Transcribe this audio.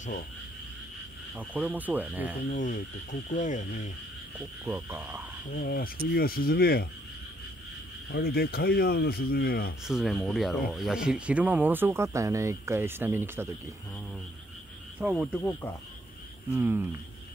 そう。あ、これもそうやね。この上ってコクアやね。コクアか。ああ、そこにはスズメや。あれでかいな、あのスズメは。スズメもおるやろ。いや、昼間ものすごかったんよね、一回下見に来た時。さあ持ってこうか。うん。